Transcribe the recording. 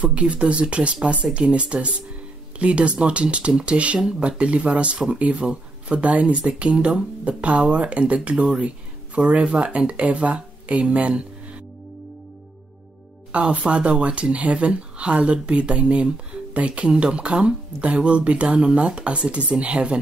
Forgive those who trespass against us. Lead us not into temptation, but deliver us from evil. For thine is the kingdom, the power, and the glory, forever and ever. Amen. Our Father who art in heaven, hallowed be thy name. Thy kingdom come, thy will be done on earth as it is in heaven.